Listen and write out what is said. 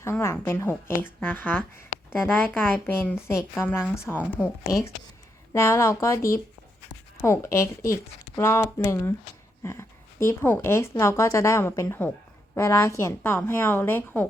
ข้างหลังเป็น 6x นะคะ จะได้กลายเป็น sec กำลัง2 6x แล้วเราก็ diff 6x อีกรอบหนึ่ง diff 6x เราก็จะได้ออกมาเป็น 6 เวลาเขียนตอบให้เอาเลข 6